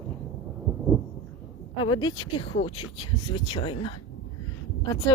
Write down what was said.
А водички хочуть, звичайно. А це